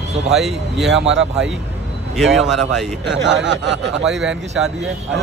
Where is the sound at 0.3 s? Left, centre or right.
Centre.